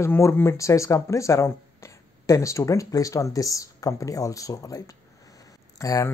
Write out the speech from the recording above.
More mid-sized companies, around 10 students placed on this company also, right? And